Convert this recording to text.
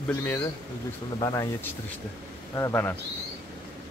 Bilmaydi, O'zbekistonda banan yetishtirishdi. Mana banan.